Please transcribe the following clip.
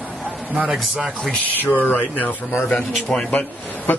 Not exactly sure right now from our vantage point, but